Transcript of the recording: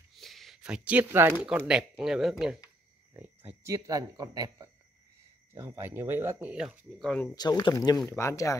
Phải chiết ra những con đẹp nghe bác nha. Đấy, phải chiết ra những con đẹp chứ không phải như mấy bác nghĩ đâu, những con xấu trầm nhâm thì bán cho ai.